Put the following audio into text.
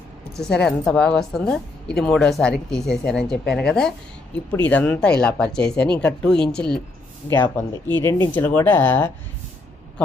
చూసారా ఎంత బాగా వస్తుందో. ఇది మూడోసారికి తీసేసానని చెప్పాను కదా. ఇప్పుడు ఇదంతా ఇలా పరిచేసాను. ఇంకా 2 ఇంచులు గ్యాప్ ఉంది. ఈ 2 ఇంచులు కూడా.